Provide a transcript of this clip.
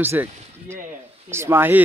Music. Yeah. Ismail.